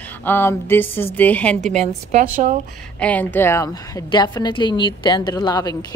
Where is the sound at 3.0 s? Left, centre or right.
Centre.